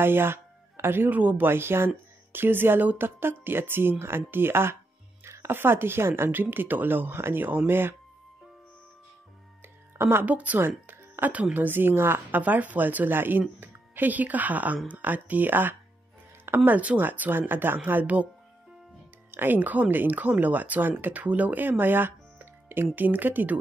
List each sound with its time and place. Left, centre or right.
0.0 s speech: right
9.9 s speech: right
10.2 s a woman's voice: right
10.9 s music: right
11.5 s a woman's voice: right
19.3 s speech: right